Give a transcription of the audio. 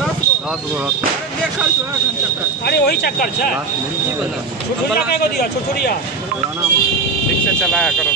10 गो। अरे वही चक्कर छै। छुरछुरिया कै गो दिया? छुरछुरिया ठीक से चलाया करो।